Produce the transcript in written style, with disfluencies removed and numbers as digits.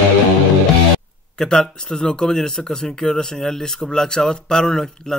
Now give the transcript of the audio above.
¿Qué tal? Esto es No Comment y en esta ocasión quiero reseñar el disco Black Sabbath Paranoid.